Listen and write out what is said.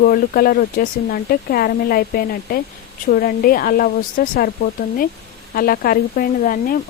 Gold colour వచ్చేసిందంటే caramel అయిపోయినట్టే. చూడండి, అలా వస్తే సరిపోతుంది. అలా కరిగిపోయిన దాన్ని